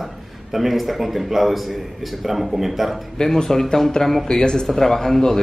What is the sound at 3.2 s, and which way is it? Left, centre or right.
Speech, centre.